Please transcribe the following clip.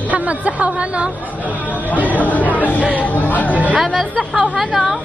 محمد صحة وهنا. أمل صحة وهنا.